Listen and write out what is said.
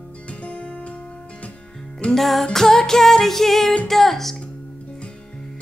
And I'll clock out of here at dusk.